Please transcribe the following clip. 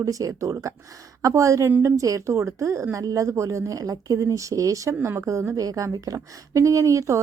കൂടി ചേർത്ത് കൊടുക്കാം. അപ്പോൾ അത് രണ്ടും ചേർത്ത് കൊടുത്ത് നല്ലതുപോലെ ഒന്ന് ഇളക്കിയതിന് ശേഷം നമുക്കതൊന്ന് വേകാൻ വെക്കണം. പിന്നെ ഞാൻ ഈ